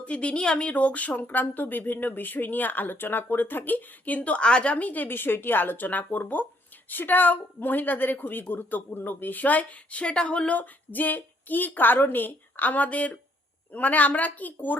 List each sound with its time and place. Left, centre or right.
0.0 s speech: left